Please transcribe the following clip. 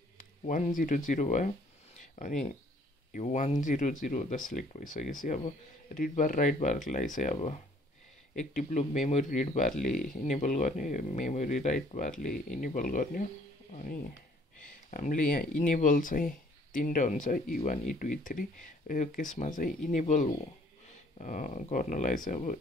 100 भयो। अनि यो 100 हुँदा सिलेक्ट भइसकेपछि अब रिड बार राइट बारलाई चाहिँ अब active low memory read barley enable गर्ने, मेमोरी राइट बारले इनेबल गर्ने। अनि हामीले यहाँ इनेबल चाहिँ तिनवटा हुन्छ, E1 E2 E3। यो केसमा चाहिँ इनेबल गर्नलाई चाहिँ अब।